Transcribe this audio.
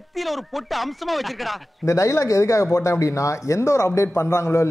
ஒரு பொட்டு அம்சமா வச்சிருக்கடா. இந்த டைலாக் எதுக்காக போட்டேன் அப்படின்னா, எந்த ஒரு அப்டேட் பண்றாங்களோ.